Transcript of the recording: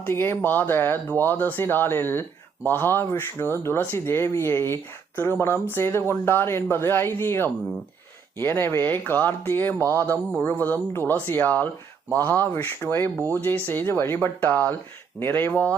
கார்த்திகை மாத துவாதசி நாளில் மகாவிஷ்ணு துளசி தேவியை திருமணம் செய்து கொண்டார் என்பது ஐதீகம். எனவே கார்த்திகை மாதம் முழுவதும் துளசியால் மகாவிஷ்ணுவை பூஜை செய்து வழிபட்டால் நிறைவான.